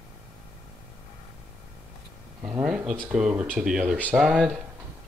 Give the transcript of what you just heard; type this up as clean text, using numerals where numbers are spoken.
All right, let's go over to the other side.